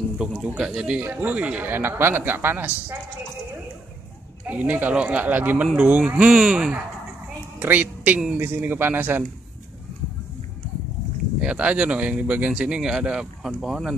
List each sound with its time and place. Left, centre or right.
0.4 s a man's voice: centre
4.5 s a man's voice: centre
7.5 s a woman's voice: right
11.4 s speech: centre